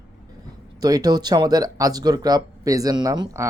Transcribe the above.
তো এটা হচ্ছে আমাদের আজগর ক্রাফট পেজের নাম।